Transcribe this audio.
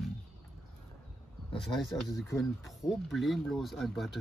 Das heißt also, Sie können problemlos ein Batterie.